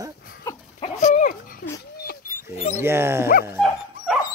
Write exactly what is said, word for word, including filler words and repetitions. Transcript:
C'est bien.